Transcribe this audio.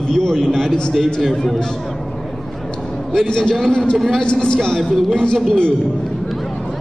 Your United States Air Force. Ladies and gentlemen, turn your eyes to the sky for the Wings of Blue.